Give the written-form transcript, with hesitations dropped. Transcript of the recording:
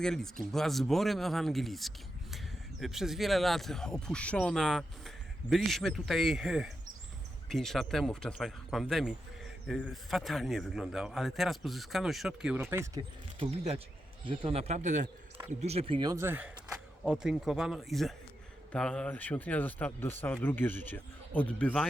Ewangelickim, była zborem ewangelickim. Przez wiele lat opuszczona. Byliśmy tutaj 5 lat temu w czasach pandemii. Fatalnie wyglądało, ale teraz pozyskano środki europejskie. To widać, że to naprawdę duże pieniądze otynkowano i ta świątynia dostała drugie życie. Odbywają